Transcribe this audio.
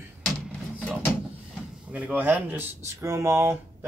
So I'm going to go ahead and just screw them all